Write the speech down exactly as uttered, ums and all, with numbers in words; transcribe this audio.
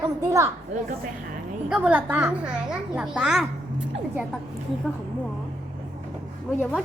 Công ty lọ. เออ ก็ไปหาไง ก็บหลับตา มันหายแล้วที หลับตาจะตักทีก็ของหมอ มันอย่าว่า。